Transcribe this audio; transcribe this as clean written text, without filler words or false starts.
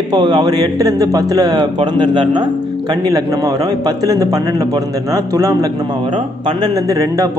இப்போ அவர் 8லேருந்து 10 பிறந்திருந்தாருன்னா கன்னி லக்னமாக வரும். 10லேருந்து 12 பிறந்திருந்தா துலாம் லக்னமாக வரும். 12லேருந்து 2